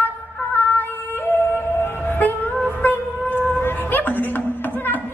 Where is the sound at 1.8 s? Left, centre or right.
Left.